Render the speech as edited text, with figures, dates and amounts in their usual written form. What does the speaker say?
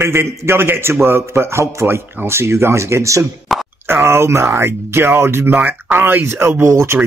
Moving, got to get to work, but hopefully I'll see you guys again soon. Oh my God, my eyes are watering.